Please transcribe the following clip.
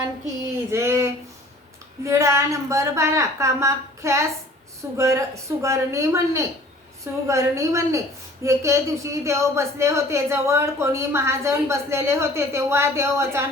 की जय. लीळा नंबर 12. कामाख्यास सुगरणी म्हणणे. सुगरणी म्हणणे. एके दिवशी देव बसले होते. जवळ कोणी महाजन बसलेले होते. तेव्हा देव अचानक.